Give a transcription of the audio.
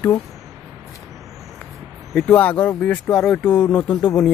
এইটো আগৰ ব্ৰিজটো আৰু এইটো নতুনটো বনি।